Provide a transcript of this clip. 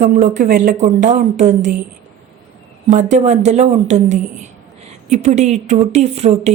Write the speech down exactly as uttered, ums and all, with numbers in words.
లోకి వెళ్లకుండా ఉంటుంది, మధ్య మధ్యలో ఉంటుంది. ఇప్పుడు ఈ టూటీ ఫ్రూటీ.